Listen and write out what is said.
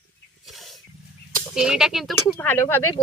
চিনিটা কিন্তু খুব ভালোভাবে।